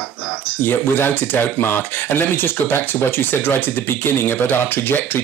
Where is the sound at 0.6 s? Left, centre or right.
Left.